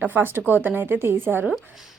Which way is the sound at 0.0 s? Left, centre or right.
Right.